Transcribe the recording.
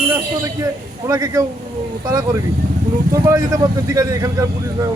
আসতো দেখিয়ে ওনাকে কেউ তাড়া করেনি, উনি উত্তরপাড়ায় যেতে পারতেন, ঠিক আছে, এখানকার পুলিশ।